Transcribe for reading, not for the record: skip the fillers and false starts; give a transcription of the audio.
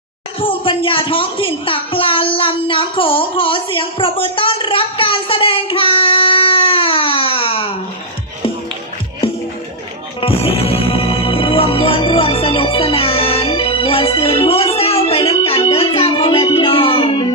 ภูมิปัญญาท้องถิ่นตักปลาลำน้ำโขงขอเสียงปรบมือต้อนรับการแสดงค่ะ รวมมวลรวมสนุกสนานมวลซืนโฮเซลไปน้ำกันเด้อจ้าพ่อแม่พี่น้อง